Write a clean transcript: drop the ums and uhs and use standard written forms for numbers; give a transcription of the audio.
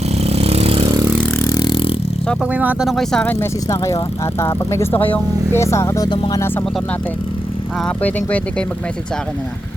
So pag may mga tanong kayo sa akin, message lang kayo. At pag may gusto kayong pyesa katulad ng mga nasa motor natin, pwedeng pwede kayo mag-message sa akin na.